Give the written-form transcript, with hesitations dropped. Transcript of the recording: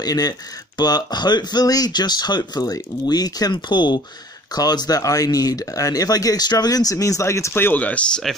In it, but hopefully, just hopefully, we can pull cards that I need. And if I get Extravagance, it means that I get to play Altergeist. If